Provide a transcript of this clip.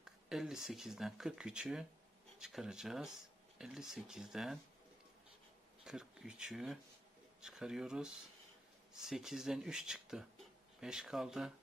58'den 43'ü çıkaracağız. 58'den 43'ü çıkarıyoruz. 8'den 3 çıktı. 5 kaldı.